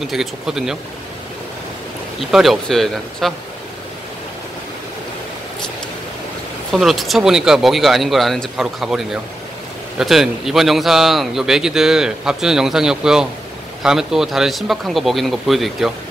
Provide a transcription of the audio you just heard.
되게 좋거든요. 이빨이 없어요, 얘는. 자, 손으로 툭 쳐보니까 먹이가 아닌 걸 아는지 바로 가버리네요. 여튼 이번 영상 요 메기들 밥 주는 영상이었고요. 다음에 또 다른 신박한 거 먹이는 거 보여드릴게요.